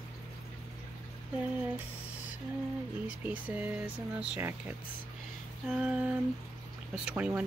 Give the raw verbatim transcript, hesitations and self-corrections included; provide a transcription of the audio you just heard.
This, uh, these pieces, and those jackets. Um, it was twenty-one.